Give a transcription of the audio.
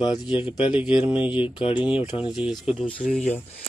बात यह है कि पहले गियर में ये गाड़ी नहीं उठानी चाहिए, इसको दूसरी या।